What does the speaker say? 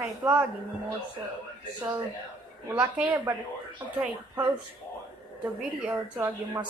Can't vlog anymore, so well I can, but I can't post the video until I get my.